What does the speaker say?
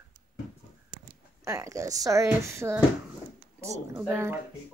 Alright guys, sorry if it's a little bad.